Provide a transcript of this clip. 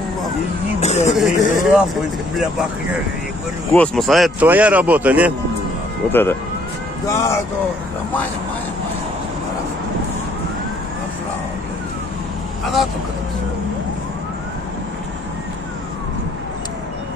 Иди, блядь, лапы, бля, пахнешь, не курю. Космос, а это твоя работа, не? Вот это. Да, да, Маня. Насрала, блядь. Она только так все.